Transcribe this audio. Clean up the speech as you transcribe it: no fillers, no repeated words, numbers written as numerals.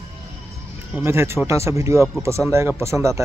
उम्मीद है छोटा सा वीडियो आपको पसंद आएगा। पसंद आता है।